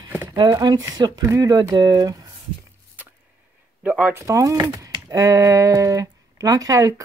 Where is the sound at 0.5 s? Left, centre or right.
Right.